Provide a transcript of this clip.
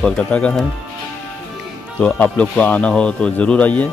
कोलकाता का है। तो आप लोग को आना हो तो ज़रूर आइए।